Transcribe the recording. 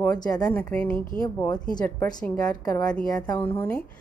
बहुत ज़्यादा नखरे नहीं किए, बहुत ही झटपट श्रृंगार करवा दिया था उन्होंने।